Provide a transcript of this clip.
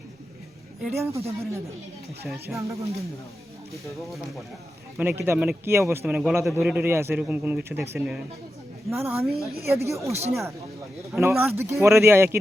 এটি আমি কোথাও পারি না। আচ্ছা আচ্ছা। আমরা কোন দিন মানে কি অবস্থা, মানে গলাতে দড়ি টড়ি আছে এরকম কোনো কিছু দেখছেন না? না না, আমি এদিকে উঠছি না আর। মানে আমি লাস্ট দিকে। পরে দিয়া একই।